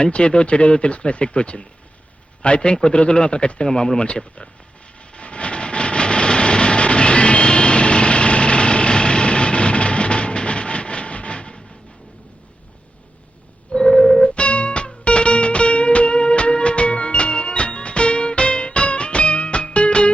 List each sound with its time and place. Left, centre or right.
0.0 s speech: left
3.7 s speech: left
3.9 s speech: left
5.1 s vehicle: left
13.7 s a sound: left
14.3 s music: left